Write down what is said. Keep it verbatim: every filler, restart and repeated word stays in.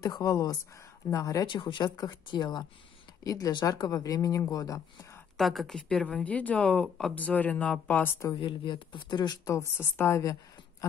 Волос на горячих участках тела и для жаркого времени года. Так как и в первом видео обзоре на пасту Velvet, повторю, что в составе.